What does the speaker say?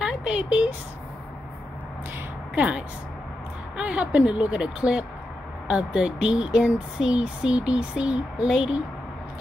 Hi, babies. Guys, I happened to look at a clip of the DNC CDC lady.